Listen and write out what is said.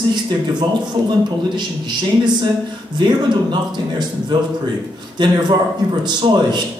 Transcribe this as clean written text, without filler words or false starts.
Der gewaltvollen politischen Geschehnisse während und nach dem Ersten Weltkrieg, denn er war überzeugt,